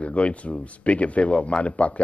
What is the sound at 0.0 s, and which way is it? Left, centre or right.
Speech, left.